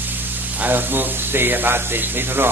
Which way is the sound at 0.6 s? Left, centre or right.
Right.